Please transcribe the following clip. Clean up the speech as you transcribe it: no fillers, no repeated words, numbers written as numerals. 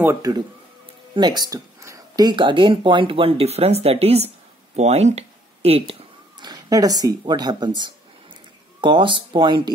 What to do? Next, take again 0.1 difference, that is 0.8. Let us see what happens. Cos 0.8.